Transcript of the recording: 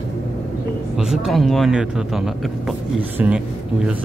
我是刚刚列车到了110年5月。